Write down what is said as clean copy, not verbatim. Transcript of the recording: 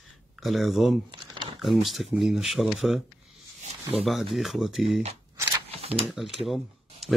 العظام المستكملين الشرف، وبعد إخوتي الكرام.